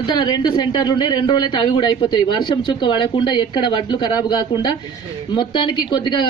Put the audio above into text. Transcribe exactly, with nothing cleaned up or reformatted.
రెండు సెంటర్లు ఉన్నాయి, రెండు రోజులైతే అవి కూడా అయిపోతాయి. వర్షం చుక్క పడకుండా, ఎక్కడ వడ్లు ఖరాబు కాకుండా మొత్తానికి కొద్దిగా.